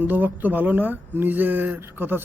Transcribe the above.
অন্ধভক্ত ভালো না, নিজের কথা।